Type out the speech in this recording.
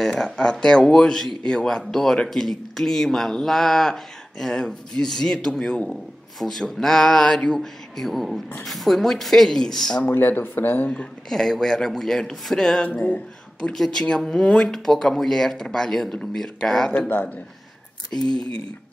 Até hoje eu adoro aquele clima lá, visito o meu funcionário, eu fui muito feliz. A mulher do frango. É, eu era a mulher do frango, porque tinha muito pouca mulher trabalhando no mercado. É verdade. E